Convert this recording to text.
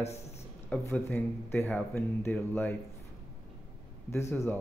Everything they have in their life. This is all.